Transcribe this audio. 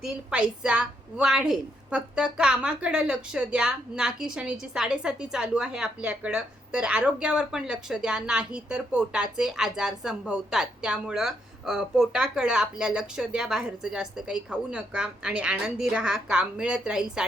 पैसा वाढेल. फक्त कामाकडं लक्ष द्या ना की शनीची साडेसाती चालू आहे आपल्याकडं, तर आरोग्यावर पण लक्ष द्या, नाही तर पोटाचे आजार संभवतात. त्यामुळं पोटाकडं आपल्या लक्ष द्या, बाहेरचं जास्त काही खाऊ नका आणि आनंदी राहा. काम मिळत राहील.